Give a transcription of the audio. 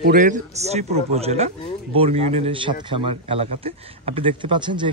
পুরের শ্রীপুর উপজেলা বর্মি ইউনিয়নের সাতখামার এলাকাতে আপনি দেখতে পাচ্ছেন যে।